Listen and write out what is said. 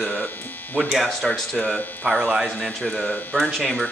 The wood gas starts to pyrolyze and enter the burn chamber.